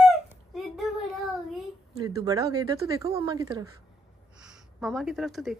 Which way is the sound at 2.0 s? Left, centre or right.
Centre.